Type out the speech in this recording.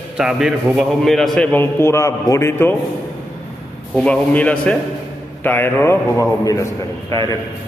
চাবির হুবাহুব মিল আছে এবং পুরা বডিতেও হুবাহুব মিল আছে, টায়ারেরও হুবাহুব মিল আছে। দেখেন টায়ারের।